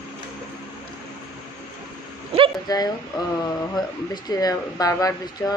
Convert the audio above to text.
যাই হোক, বৃষ্টি বারবার বৃষ্টি হওয়ার।